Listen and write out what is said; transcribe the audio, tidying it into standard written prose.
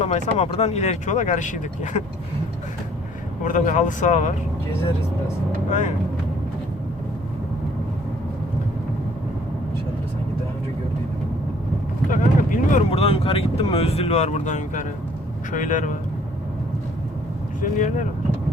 Alamayız ama buradan ileriki yola karışıydık yani. Burada bir halı saha var. Gezeriz biraz. Aynen. Çadırı sanki daha önce gördüydüm. Burada kanka bilmiyorum, buradan yukarı gittim mi? Özdil var buradan yukarı. Köyler var. Güzel yerler var.